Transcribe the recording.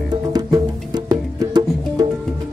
(no speech)